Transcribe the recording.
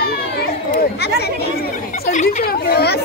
Sandeep.